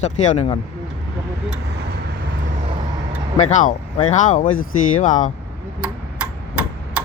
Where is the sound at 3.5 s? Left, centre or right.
Left.